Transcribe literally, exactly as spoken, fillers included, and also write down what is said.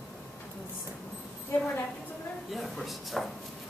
Do you have more napkins over there? Yeah, of course. Sorry.